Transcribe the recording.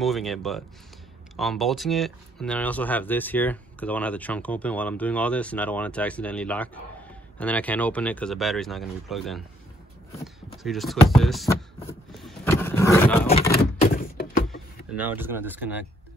Moving it, but unbolting it. And then I also have this here because I want to have the trunk open while I'm doing all this and I don't want it to accidentally lock. And then I can't open it because the battery's not going to be plugged in. So you just twist this and pull it out. And now we're just going to disconnect.